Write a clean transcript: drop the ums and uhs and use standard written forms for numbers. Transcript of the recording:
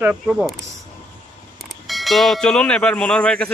Probox. তো চলুন এবার মনোহর ভাইয়ের কাছে।